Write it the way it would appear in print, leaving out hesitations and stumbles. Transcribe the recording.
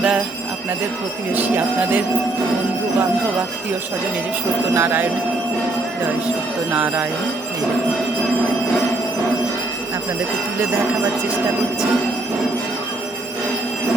আপনাদের প্রতিবেশী, আপনাদের বন্ধু বান্ধব, আত্মীয় স্বজন, এই যে সত্যনারায়ণ, জয় সত্যনারায়ণ। এই দেখুন, আপনাদেরকে তুলে দেখাবার চেষ্টা করছি।